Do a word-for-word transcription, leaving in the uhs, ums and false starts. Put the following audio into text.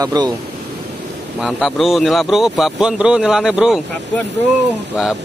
Bro. Mantap bro, nila bro, babon bro, nilane bro. Babon bro.